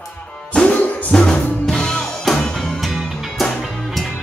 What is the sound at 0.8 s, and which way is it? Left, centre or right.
Music, left.